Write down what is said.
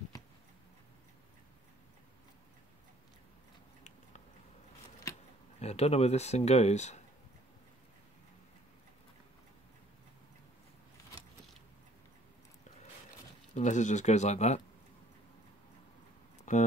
I don't know where this thing goes. Unless it just goes like that.